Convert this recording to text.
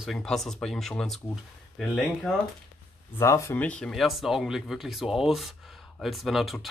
Deswegen passt das bei ihm schon ganz gut. Der Lenker sah für mich im ersten Augenblick wirklich so aus, als wenn er total